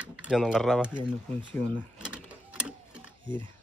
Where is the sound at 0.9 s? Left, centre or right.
Centre.